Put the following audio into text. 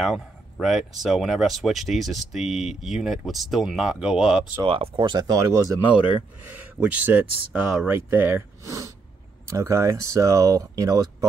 Right? So whenever I switched these, the unit would still not go up. So of course I thought it was the motor, which sits right there. Okay, so you know, it's